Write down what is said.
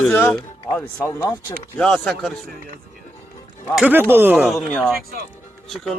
Ya. Abi sal, ne yapacak ki? Ya sen karışma. Köpek Abi vallahi balığına. Salalım ya. Çıkın.